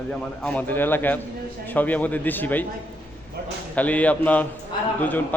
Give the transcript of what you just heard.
আমাদের এলাকার সবই আমাদের দেশি ভাই, খালি আপনার দুজন।